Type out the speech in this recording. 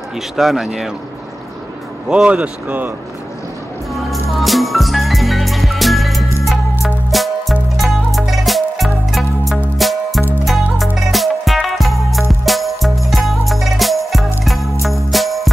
I šta na njemu? Vodoskok!